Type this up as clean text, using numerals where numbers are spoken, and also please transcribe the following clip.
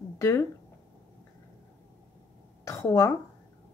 2 3.